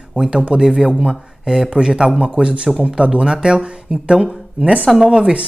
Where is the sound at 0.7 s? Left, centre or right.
Right.